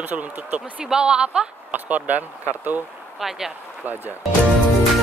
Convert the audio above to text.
Sebelum tutup. Mesti bawa apa? Paspor dan kartu pelajar. Pelajar.